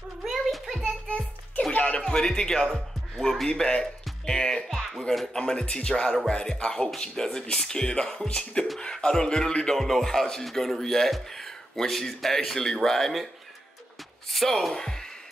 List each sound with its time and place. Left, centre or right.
0.2 s a sound: centre
0.8 s music: left
2.0 s a man's voice: centre
3.4 s speech: centre
4.6 s music: centre
5.1 s a man's voice: centre
14.3 s speech: centre